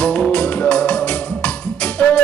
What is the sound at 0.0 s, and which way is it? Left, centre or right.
Music, centre.